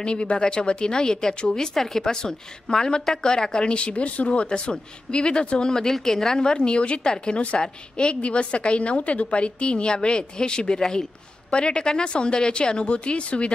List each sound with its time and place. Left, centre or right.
0.0 s a woman's voice: left
3.6 s speech: left
4.3 s a woman's voice: left
5.9 s a woman's voice: centre
6.3 s a woman's voice: left
11.5 s a woman's voice: left